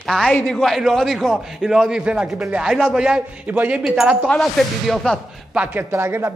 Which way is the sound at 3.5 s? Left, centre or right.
Right.